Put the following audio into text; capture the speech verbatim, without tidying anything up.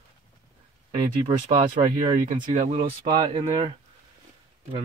Any deeper spots right here, you can see that little spot in there.